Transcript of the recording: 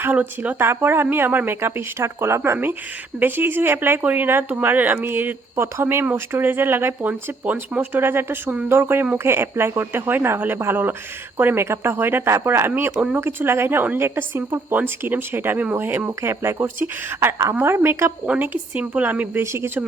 ভালো ছিল। তারপর আমি আমার মেকআপ স্টার্ট করলাম। আমি বেশি কিছু অ্যাপ্লাই করি না, তোমার আমি প্রথমে ময়শ্চারাইজার লাগাই, পন্ডস ময়শ্চারাইজারটা সুন্দর করে মুখে অ্যাপ্লাই করতে হয়, না হলে ভালো করে মেকআপটা হয় না। তারপর আমি অন্য কিছু লাগাই না, অনলি একটা simple ponds cream, সেটা আমি মুখে অ্যাপ্লাই করছি। আর আমার মেকআপ অনেকই সিম্পল, আমি বেশি কিছু।